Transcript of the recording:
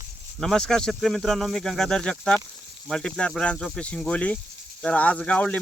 नमस्कार शेतकरी मित्रांनो, मी Gangadhar Jagtap, multiplier branch office, Hingoli. तर आज गाव.